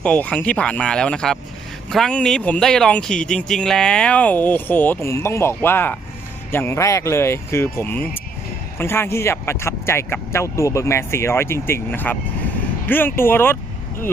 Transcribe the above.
โปครั้งที่ผ่านมาแล้วนะครับ ครั้งนี้ผมได้ลองขี่จริง ๆ แล้ว โอ้โหผมต้องบอกว่า อย่างแรกเลยคือผม ค่อนข้างที่จะประทับใจกับเจ้าตัว Burgman 400 จริง ๆ นะครับ เรื่องตัวรถ